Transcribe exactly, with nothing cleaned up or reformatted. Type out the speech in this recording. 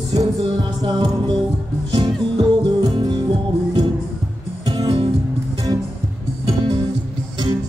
Here's the last I know. She can go there if you wanna go.